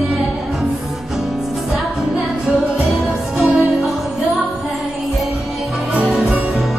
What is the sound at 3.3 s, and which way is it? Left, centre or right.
Music, centre.